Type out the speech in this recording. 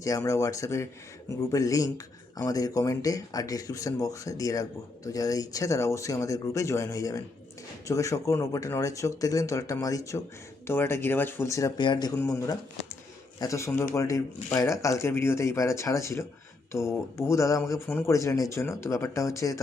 যে আমরা হোয়াটসঅ্যাপের গ্রুপের লিঙ্ক আমাদের কমেন্টে আর ডিসক্রিপশান বক্সে দিয়ে রাখবো। তো যাদের ইচ্ছা তারা অবশ্যই আমাদের গ্রুপে জয়েন হয়ে যাবেন। চোখের শখ করুন, ওপরটা নরের চোখ দেখলেন, তলারটা মাদির চোখ। তো একটা গিরাবাজ ফুলসিরা পেয়ার দেখুন বন্ধুরা, এত সুন্দর কোয়ালিটির পায়রা। কালকের ভিডিওতে এই পায়রা ছাড়া ছিল, তো বহু দাদা আমাকে ফোন করেছিলেন এর জন্য। তো ব্যাপারটা হচ্ছে।